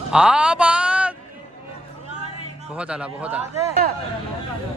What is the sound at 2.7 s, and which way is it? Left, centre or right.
Speech, centre.